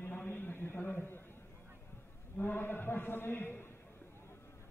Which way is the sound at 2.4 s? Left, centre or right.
Left.